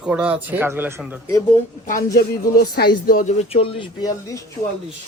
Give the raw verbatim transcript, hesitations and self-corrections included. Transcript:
করা আছে। কাজগুলো সুন্দর। এবং পাঞ্জাবিগুলো সাইজ দেওয়া যাবে চল্লিশ, বিয়াল্লিশ, চুয়াল্লিশ।